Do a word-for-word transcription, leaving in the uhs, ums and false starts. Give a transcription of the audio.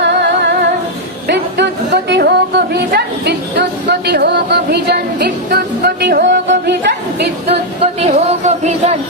বিদ্যুৎ গতি হোক অভিযান, বিদ্যুৎ গতি হোক অভিযান, বিদ্যুৎ গতি হোক অভিযান, বিদ্যুৎ গতি হোক অভিযান।